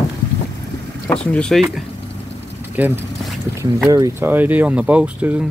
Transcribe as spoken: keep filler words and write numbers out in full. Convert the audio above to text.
Passenger seat, again, looking very tidy on the bolsters and